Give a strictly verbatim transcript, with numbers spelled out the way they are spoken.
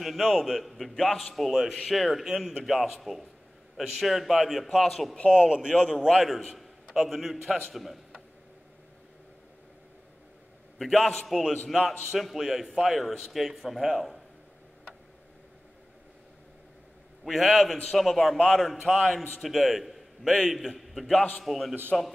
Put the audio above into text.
To know that the gospel as shared in the gospel, as shared by the Apostle Paul and the other writers of the New Testament, the gospel is not simply a fire escape from hell. We have in some of our modern times today made the gospel into something